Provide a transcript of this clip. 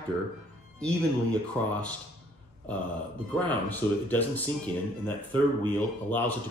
Evenly across the ground so it doesn't sink in, and that third wheel allows it to